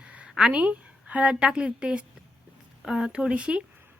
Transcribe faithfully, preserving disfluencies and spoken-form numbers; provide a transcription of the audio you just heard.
आणि हळद टाकली टेस्ट थोडीशी.